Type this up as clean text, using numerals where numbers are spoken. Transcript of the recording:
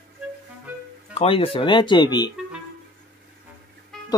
かわいいですよね、チェビ。